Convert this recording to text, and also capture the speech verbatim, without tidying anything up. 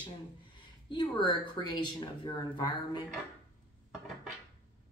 You were a creation of your environment.